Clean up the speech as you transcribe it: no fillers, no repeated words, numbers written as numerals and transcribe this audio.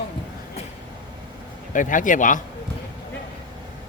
เฮ้ยแพ้เจ็บเหรอ?